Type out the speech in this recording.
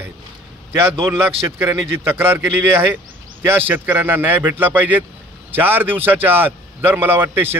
त्या 2 लाख शेतकऱ्यांनी जी तक्रार केलेली आहे त्या शेतकऱ्यांना न्याय भेटला पाहिजेत. 4 दिवसाच्या आत जर मला वाटते.